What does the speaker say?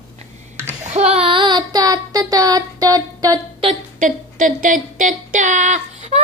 Da, da, da, da, da, da, da, da, da, da, da.